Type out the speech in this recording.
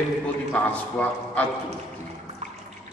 Tempo di Pasqua a tutti.